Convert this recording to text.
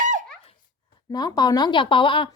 น้องเป่าน้องอยากเป่าอ่ะ